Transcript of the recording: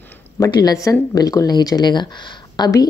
But लहसुन बिल्कुल नहीं चलेगा। अभी।